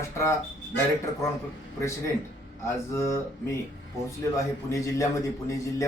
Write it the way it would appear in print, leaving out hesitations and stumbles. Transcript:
Maharashtra director crown president. आज मी पोहोचलेलो आहे पुणे जिल्ह्यामध्ये. पुणे जिल्ह्या.